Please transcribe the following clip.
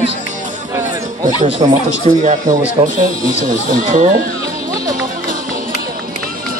Victor's from Upper Stewiacke, Nova Scotia. Lisa is from Truro.